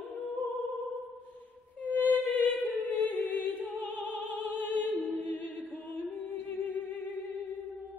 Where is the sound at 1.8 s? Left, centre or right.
Left.